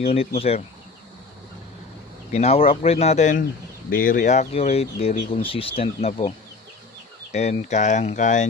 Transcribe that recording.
Unit mo, sir. Pinower upgrade natin, very accurate, very consistent na po. And kayang-kaya.